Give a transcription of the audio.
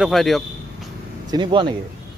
খুৱাই দিয়ক। চিনি পোৱা নেকি?